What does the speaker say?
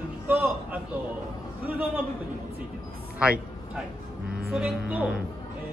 と、あとフードの部分にもついてます。はい。はい。それと、